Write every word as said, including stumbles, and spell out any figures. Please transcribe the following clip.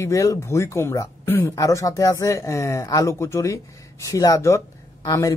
Bell, ভুই কুমড়া, আরো সাথে আছে আলু কচুরি, শিলাজত, আমের।